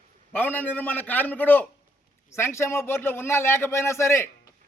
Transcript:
భవన నిర్మాణ కార్మికుడు సంక్షేమ బోర్డులో ఉన్నా లేకపోయినా సరే.